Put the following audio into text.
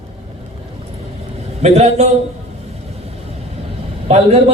मित्रांनो, पालघर.